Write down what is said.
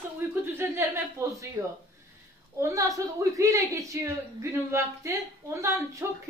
Uyku düzenlerimi hep bozuyor. Ondan sonra uykuyla geçiyor günün vakti. Ondan çok.